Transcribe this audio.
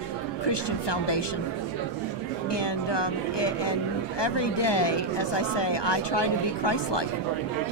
Christian foundation. And every day, as I say, I try to be Christ-like.